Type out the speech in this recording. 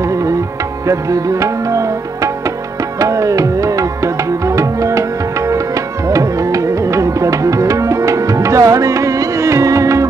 कदर ना, हाय कदर ना, हाय कदर ना जानी।